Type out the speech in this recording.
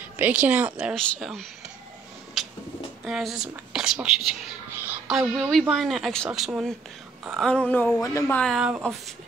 Bacon out there, so. This is my Xbox. I will be buying an Xbox One. I don't know what to buy. I have.